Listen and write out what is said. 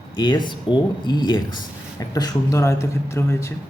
SOEX, একটা সুন্দর আয়তক্ষেত্র হয়েছে।